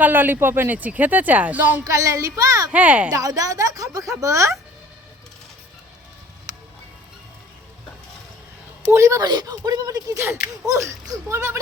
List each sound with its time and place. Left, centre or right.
0.0 s speech: right
1.8 s speech: right
2.7 s speech: centre
3.1 s speech: right
8.9 s speech: right
9.2 s speech: right
10.2 s speech: right